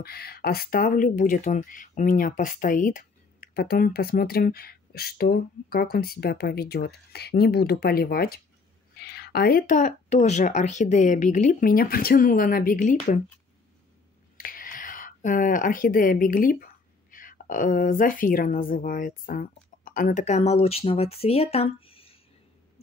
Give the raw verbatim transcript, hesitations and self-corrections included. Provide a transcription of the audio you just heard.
Оставлю, будет он у меня постоит. Потом посмотрим, что, как он себя поведет. Не буду поливать. А это тоже орхидея Биглип. Меня потянуло на биглипы. Орхидея Биглип, Зафира называется. Она такая молочного цвета.